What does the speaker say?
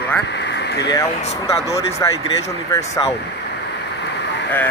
Né? Ele é um dos fundadores da Igreja Universal.